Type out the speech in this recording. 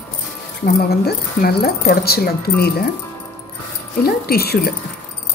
நம்ம வந்து நல்லா தொடச்சிடலாம் துணியில் இல்லை டிஷ்யூவில்.